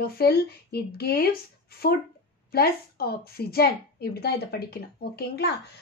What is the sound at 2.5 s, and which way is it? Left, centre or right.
Speech, left.